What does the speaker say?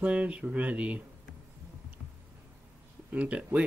Players ready. Okay, wait.